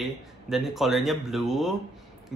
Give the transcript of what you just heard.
Then yung color niya blue.